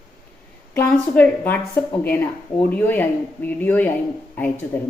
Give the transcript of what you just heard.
ക്ലാസുകൾ വാട്സപ്പ് മുഖേന ഓഡിയോയായും വീഡിയോയായും അയച്ചു തരുന്നു.